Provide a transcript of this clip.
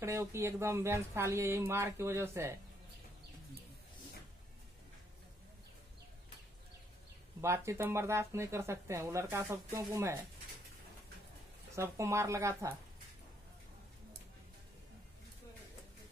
रहे हो कि एकदम बेंच खाली है, यही मार की वजह से। बातचीत हम बर्दाश्त नहीं कर सकते हैं। वो लड़का सब क्यों गुम है? सबको मार लगा था।